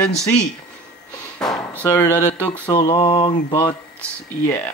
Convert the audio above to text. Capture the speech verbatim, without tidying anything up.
N C. Sorry that it took so long, but yeah.